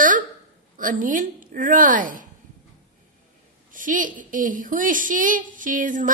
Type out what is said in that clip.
Anil Roy. Who is she? She is